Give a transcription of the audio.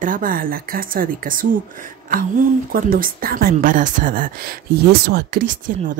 Entraba a la casa de Cazzu aún cuando estaba embarazada, y eso a Christian Nodal.